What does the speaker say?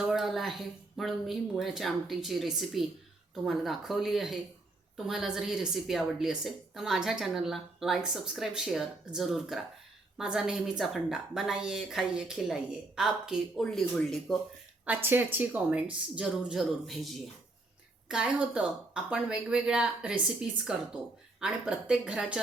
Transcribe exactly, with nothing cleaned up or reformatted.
जवळ आला आहे, म्हणून मी मुळ्याच्या आमटीची रेसिपी तुम्हाला दाखवली आहे. तुम्हाला जर ही रेसिपी आवडली असेल तर माझ्या चॅनलला like, subscribe, share जरूर करा. माझा नेहमीचा फंडा, बनाइए, खाइए, खिलाइए. आपकी ओल्डी गोल्डी को अच्छे अच्छी कॉमेंट्स जरूर जरूर भेजिए. काय होतं, आपण वेगवेगळ्या रेसिपीज करतो आणि प्रत्येक घराच्या.